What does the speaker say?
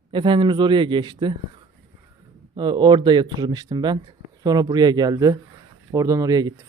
Efendimiz oraya geçti. Orada yatırmıştım ben. Sonra buraya geldi. Oradan oraya gitti.